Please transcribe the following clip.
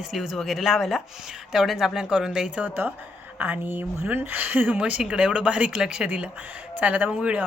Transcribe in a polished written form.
Sleeves वगैरे लावायला, तेवढ्यांचं आपल्याला करून द्यायचं होतं आणि म्हणून मशीनकडे एवढं बारीक लक्ष दिलं. चला तर मग व्हिडिओ.